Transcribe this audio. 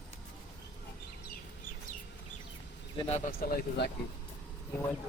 যে নাটক চালাইছে জাকির মোবাইল।